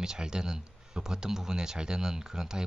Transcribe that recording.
잘 되는, 그 버튼 부분에 잘 되는 그런 타입.